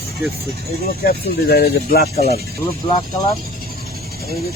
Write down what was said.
এগুলো capsule design, এই যে ব্ল্যাক কালার, এগুলো ব্ল্যাক কালার। এই যে।